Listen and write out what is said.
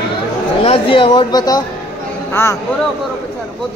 जी award बताओ। हाँ।